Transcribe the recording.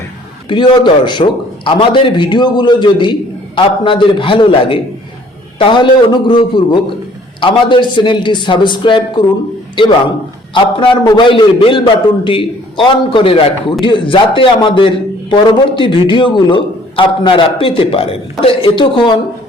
প্রিয় দর্শক, আমাদের ভিডিওগুলো যদি আপনাদের ভালো লাগে তাহলে অনুগ্রহপূর্বক আমাদের চ্যানেলটি সাবস্ক্রাইব করুন এবং আপনার মোবাইলের বেল বাটনটি অন করে রাখুন, যাতে আমাদের পরবর্তী ভিডিওগুলো আপনারা পেতে পারেন। এতক্ষণ।